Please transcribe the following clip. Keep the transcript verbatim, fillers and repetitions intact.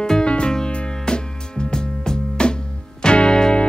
(no speech)